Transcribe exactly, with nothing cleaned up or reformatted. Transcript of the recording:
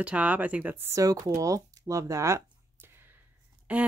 The top, I think that's so cool. Love that. And